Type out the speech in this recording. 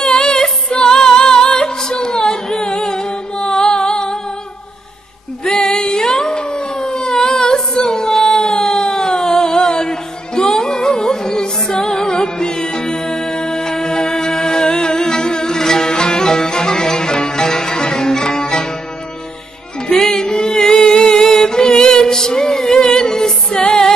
Saçlarıma beyazlar dolsa bile, benim için sen.